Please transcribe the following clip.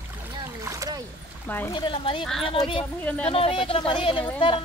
Mañana me los trae. Vaya. Mire la María, que yo no vi que la María le gustaron.